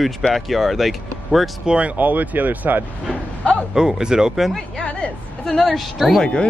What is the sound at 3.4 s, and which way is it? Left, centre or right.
Speech, left.